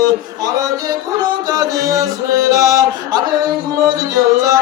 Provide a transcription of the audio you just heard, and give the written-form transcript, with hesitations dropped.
আমাকে কোনো কাজে আসবে না। আমি এইগুলো যদি আল্লাহ।